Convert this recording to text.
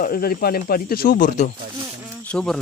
Udah dipanen padi itu subur tuh. Subur.